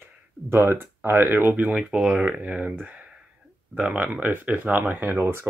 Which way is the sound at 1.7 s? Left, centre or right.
Centre.